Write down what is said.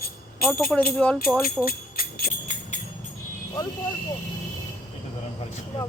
অল্প করে দিবি, অল্প অল্প অল্প অল্প। এটা ধরেন।